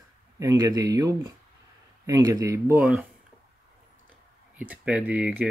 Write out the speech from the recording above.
Engedély jobb, engedély bal, itt pedig.